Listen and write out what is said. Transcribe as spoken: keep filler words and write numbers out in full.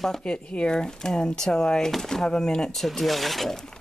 Bucket here until I have a minute to deal with it.